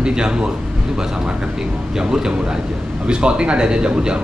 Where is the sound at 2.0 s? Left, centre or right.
Centre.